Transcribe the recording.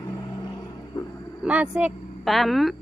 มาเช็คปั๊ม